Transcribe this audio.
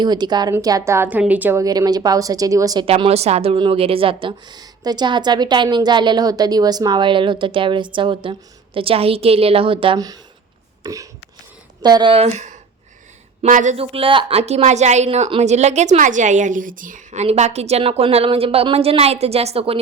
होती, कारण की आता थंडीचे वगैरे म्हणजे पावसाचे दिवस आहे, त्यामुळं सादळून वगैरे जातं. तर चहाचा बी टायमिंग झालेला होता, दिवस मावळलेला होता त्यावेळेसचा होतं, तर चहाही केलेला होता. तर माझं दुखलं की माझ्या आईनं म्हणजे लगेच माझी आई आली होती आणि बाकीच्यांना कोणाला म्हणजे नाही तर जास्त कोणी.